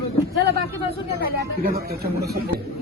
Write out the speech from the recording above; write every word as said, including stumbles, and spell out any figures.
चला, बाकी बसू द्या खाली आता. त्याच्यामुळे.